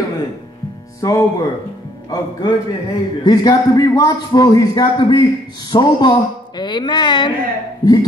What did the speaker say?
Sober, of good behavior. He's got to be watchful. He's got to be sober. Amen. He